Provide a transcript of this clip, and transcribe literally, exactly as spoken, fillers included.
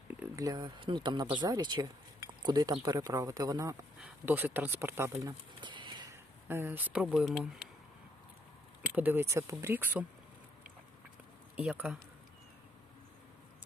Для, ну, там на базарі чи куди там переправити. Вона досить транспортабельна. Е, Спробуємо подивитися по бріксу, яка.